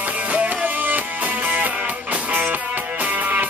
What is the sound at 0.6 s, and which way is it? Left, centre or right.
Music, right.